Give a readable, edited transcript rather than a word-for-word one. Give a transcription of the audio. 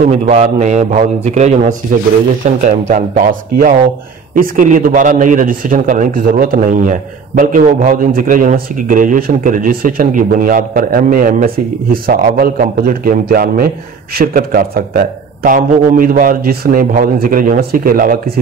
उम्मीदवार ने बहाउद्दीन ज़करिया यूनिवर्सिटी से ग्रेजुएशन का इम्तिहान पास किया हो, इसके लिए दोबारा नई रजिस्ट्रेशन कराने की ज़रूरत नहीं है, बल्कि वो बहाउद्दीन ज़करिया यूनिवर्सिटी की ग्रेजुएशन के रजिस्ट्रेशन की बुनियाद पर MA MSc हिस्सा अव्वल कंपोजिट के इम्तिहान में शिरकत कर सकता है। ताहम वो उम्मीदवार जिसने बहाउद्दीन ज़करिया यूनिवर्सिटी के अलावा किसी